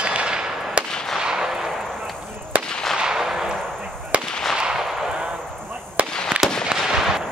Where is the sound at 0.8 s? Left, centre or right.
Right.